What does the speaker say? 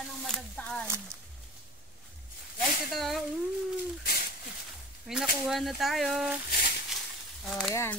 Ng madagtaan. Guys, ito. May nakuha na tayo. Oh, yan.